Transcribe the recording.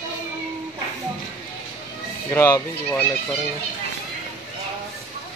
Grabe, liwanag pa rin.